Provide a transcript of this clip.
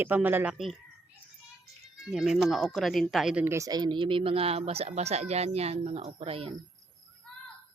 Pa malalaki. Yan, may mga okra din tayo doon, guys. Ayun, yung may mga basa-basa dyan, yan, mga okra yan.